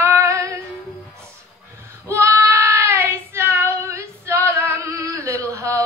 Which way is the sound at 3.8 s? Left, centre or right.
Right.